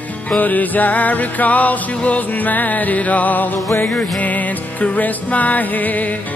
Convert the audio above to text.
But as I recall, she wasn't mad at all the way her hand caressed my head.